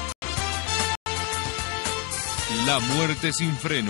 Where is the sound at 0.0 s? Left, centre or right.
Left.